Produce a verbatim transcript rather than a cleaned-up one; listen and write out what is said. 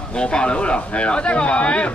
五百就好啦，嘿啦，五百。